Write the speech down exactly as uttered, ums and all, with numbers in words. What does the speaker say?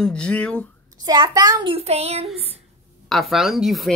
You. Say, I found you, fans. I found you, fans.